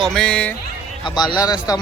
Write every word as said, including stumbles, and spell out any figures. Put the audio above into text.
અમે આ બારલા રસ્તામાં.